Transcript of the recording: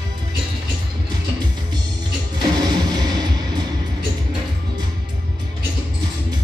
(no speech)